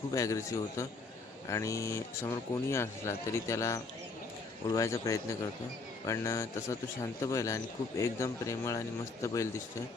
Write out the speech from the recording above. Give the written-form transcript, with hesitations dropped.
खूप ॲग्रेसिव्ह होतं आणि समोर कोणीही असला तरी त्याला उडवायचा प्रयत्न करतो. पण तसा तो शांत बैल आहे आणि खूप एकदम प्रेमळ आणि मस्त बैल दिसतोय.